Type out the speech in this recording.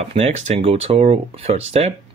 Up next and go to our third step.